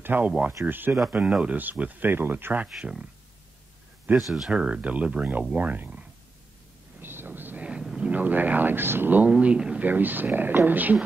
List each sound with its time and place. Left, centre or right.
0.0 s speech: right
1.1 s speech: centre
2.8 s speech: centre
4.2 s speech: centre
4.5 s speech: centre
7.0 s thunder: right
7.6 s a sound: centre
8.1 s speech: right
9.3 s speech: centre
9.8 s speech: right